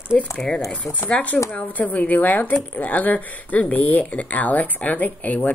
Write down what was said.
It's Paradise, which is actually relatively new. I don't think, other than me and Alex, I don't think anyone